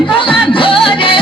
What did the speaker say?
গলা ধরে।